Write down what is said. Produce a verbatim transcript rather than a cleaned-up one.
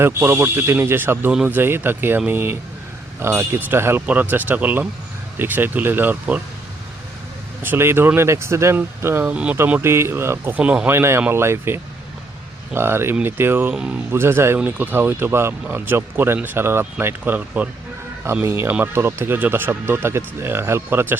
হোক, পরবর্তীতে নিজের সাধ্য অনুযায়ী তাকে আমি আহ, কিছুটা হেল্প করার চেষ্টা করলাম রিক্সায় তুলে দেওয়ার পর। আসলে এই ধরনের অ্যাক্সিডেন্ট মোটামুটি আহ, কখনো হয় নাই আমার লাইফে। আর এমনিতেও বোঝা যায় উনি কোথাও হয়তো বা জব করেন, সারা রাত নাইট করার পর। আমি আমার তরফ থেকে যথাসাধ্য তাকে হেল্প করার চেষ্টা।